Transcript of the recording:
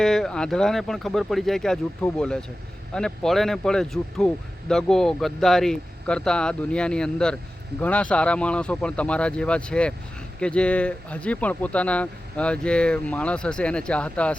આંધળાને પણ ખબર પડી જાય કે આ જૂઠ્ઠું બોલે છે. અને પડે ને પડે જૂઠ્ઠું, દગો, ગદ્દારી કરતા આ દુનિયાની અંદર ઘણા સારા માણસો પણ તમારા જેવા છે કે જે હજી પણ પોતાના જે માણસ હશે એને ચાહતા.